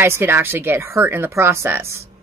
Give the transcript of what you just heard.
Guys could actually get hurt in the process.